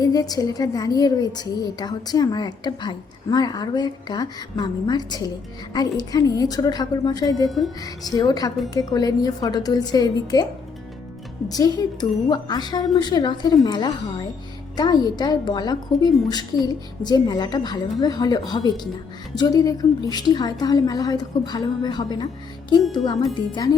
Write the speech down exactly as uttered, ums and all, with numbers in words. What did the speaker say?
এই যে ছেলেটা দাঁড়িয়ে রয়েছে, এটা হচ্ছে আমার একটা ভাই, আমার আরও একটা মামিমার ছেলে। আর এখানে ছোট ঠাকুর মশাই দেখুন, সেও ঠাকুরকে কোলে নিয়ে ফটো তুলছে এদিকে। যেহেতু আষাঢ় মাসে রথের মেলা হয়, তাই এটা বলা খুবই মুশকিল যে মেলাটা ভালোভাবে হলে হবে কি না। যদি দেখুন বৃষ্টি হয় তাহলে মেলা হয়তো খুব ভালোভাবে হবে না, কিন্তু আমার দিদানের।